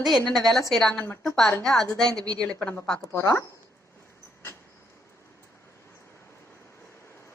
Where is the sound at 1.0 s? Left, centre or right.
Left.